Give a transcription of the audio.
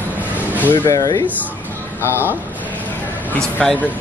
Blueberries are his favorite.